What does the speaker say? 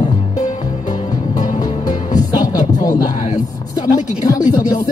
Stop the pro-lies. Stop making copies of yourself.